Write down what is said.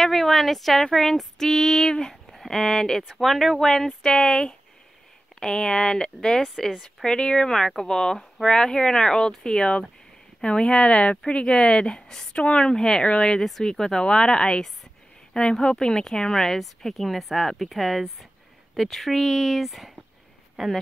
Everyone, it's Jennifer and Steve, and it's Wonder Wednesday, and this is pretty remarkable. We're out here in our old field, and we had a pretty good storm hit earlier this week with a lot of ice, and I'm hoping the camera is picking this up because the trees and the